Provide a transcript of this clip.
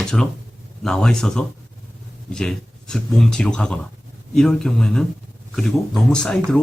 처럼 나와 있어서 이제 즉 몸 뒤로 가거나 이럴 경우에는, 그리고 너무 사이드로.